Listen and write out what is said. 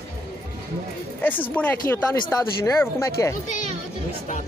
Esses bonequinhos tá no estado de nervo? Como é que é? Não tem outro. No estado.